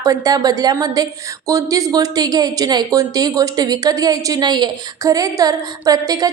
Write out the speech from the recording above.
पण त्या बदल्यामध्ये कोणतीच गोष्ट घ्यायची नाही, कोणतीही गोष्ट विकत घ्यायची नाही आहे. खरे तर प्रत्येकाच्या.